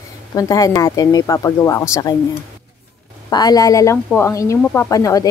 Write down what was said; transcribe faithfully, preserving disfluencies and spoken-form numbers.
Puntahan natin, may papagawa ako sa kanya. Paalala lang po, ang inyong mapapanood.